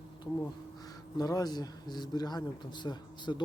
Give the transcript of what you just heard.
Тому наразі зі зберіганням там все добре.